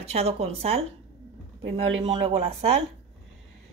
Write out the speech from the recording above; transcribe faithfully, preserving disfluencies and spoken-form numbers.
Echado con sal. Primero el limón, luego la sal.